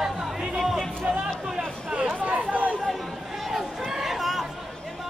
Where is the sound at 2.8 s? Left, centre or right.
Centre.